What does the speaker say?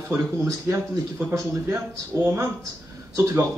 For økonomisk frihet, men ikke for personlig frihet, og omvendt, så tror jeg at.